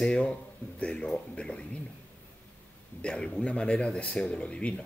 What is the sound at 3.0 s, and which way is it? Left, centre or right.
Speech, centre.